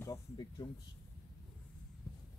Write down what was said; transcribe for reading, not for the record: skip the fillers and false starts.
Off in big chunks.